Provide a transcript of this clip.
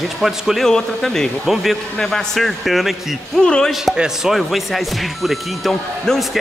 A gente pode escolher outra também. Vamos ver o que nós vai acertando aqui. Por hoje é só, eu vou encerrar esse vídeo por aqui. Então não esquece.